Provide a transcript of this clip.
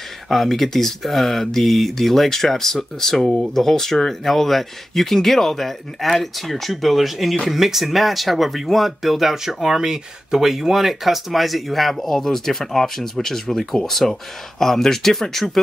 You get these the leg straps, so the holster and all of that. You can get all that and add it to your Troopbuilders, and you can mix and match however you want, build out your army the way you want it, customize it. You have all those different options, which is really cool. So there's different